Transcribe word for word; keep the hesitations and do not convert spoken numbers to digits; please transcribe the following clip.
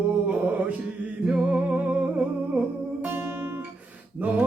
나.